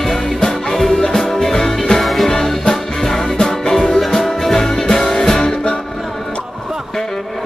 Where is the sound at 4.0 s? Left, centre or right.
Centre.